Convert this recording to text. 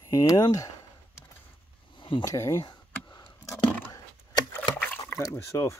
And, okay, got myself.